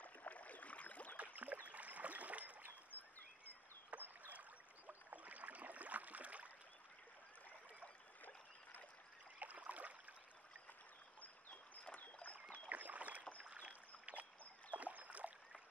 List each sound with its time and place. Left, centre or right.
0.0 s boat: left
1.1 s rowboat: right
3.9 s rowboat: right
9.4 s a sound: right
11.9 s rowboat: left
12.5 s rowboat: right